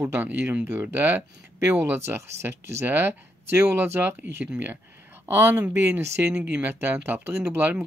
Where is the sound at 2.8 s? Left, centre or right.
Right.